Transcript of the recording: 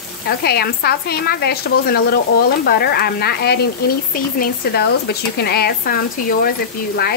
Okay, I'm sauteing my vegetables in a little oil and butter. I'm not adding any seasonings to those, but you can add some to yours if you like.